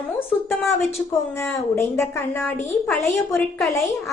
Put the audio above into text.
சுத்தமா வச்சுக்கோங்க. உடைந்த கண்ணாடி, பழைய பொருட்களை